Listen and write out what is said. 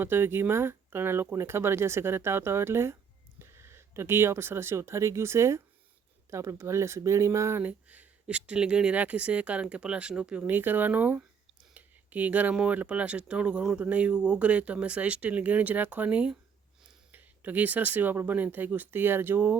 તો ઘીમાં ઘણા લોકોને ખબર જ હશે, ઘરે તાવતા હોય એટલે. તો ઘી આપણે સરસ એવું ઠરી ગયું છે. તો આપણે ભરી લઈશું બેણીમાં અને સ્ટીલની ગેણી રાખી છે, કારણ કે પ્લાસ્ટિકનો ઉપયોગ નહીં કરવાનો. ઘી ગરમ હોય એટલે પ્લાસ્ટિક થોડું ઘણું તો નહીં ઓગરે, તો હંમેશા સ્ટીલની ગેણી જ રાખવાની. તો ઘી સરસ એવું આપણે બનીને થઈ ગયું છે તૈયાર. જુઓ.